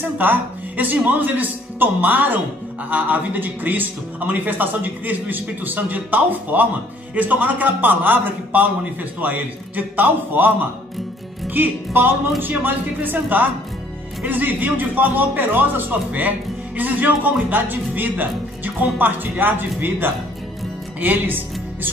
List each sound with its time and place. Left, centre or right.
0.2 s a man's voice: right